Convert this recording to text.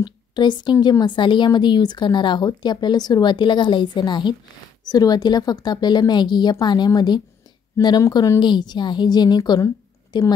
Interesting जे मसाले यामध्ये यूज करणार आहोत ते आपल्याला सुरुवातीला घालायचे नाहीत. सुरुवातीला फक्त आपल्याला मॅगी या पाण्यामध्ये नरम करून घ्यायची आहे, जेणेकरून ते.